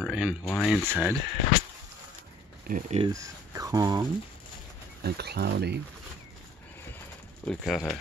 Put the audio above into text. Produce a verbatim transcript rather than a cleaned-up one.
We're in Lionshead. It is calm and cloudy. We've got a